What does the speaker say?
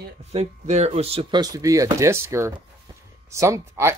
I think there was supposed to be a disc or some.